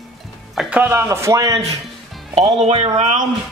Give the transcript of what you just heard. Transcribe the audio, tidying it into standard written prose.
I cut on the flange all the way around.